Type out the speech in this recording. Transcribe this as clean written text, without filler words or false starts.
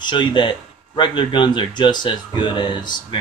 Show you that regular guns are just as good as